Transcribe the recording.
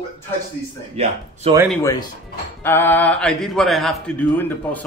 Touch these things. Yeah. So anyways, I did what I have to do in the post